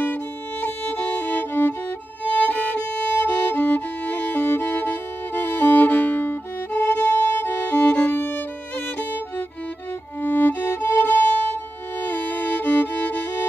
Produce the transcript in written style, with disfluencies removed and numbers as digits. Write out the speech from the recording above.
(no speech)